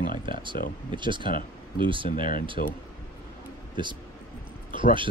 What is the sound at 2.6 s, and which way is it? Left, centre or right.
Speech, left.